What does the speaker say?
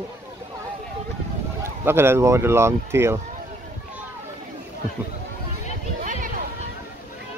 Look at that one with the long tail.